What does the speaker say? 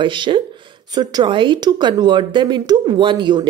Question. So try to convert them into one unit.